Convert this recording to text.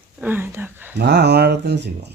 Dak. Na, আমার হাতে চিকন।